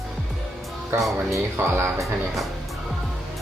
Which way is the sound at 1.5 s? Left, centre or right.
Right.